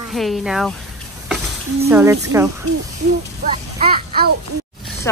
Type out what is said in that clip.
Hay now. So let's go.